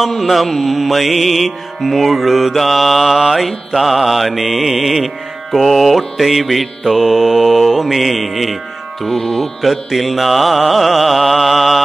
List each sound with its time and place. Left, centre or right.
0.0 s music: centre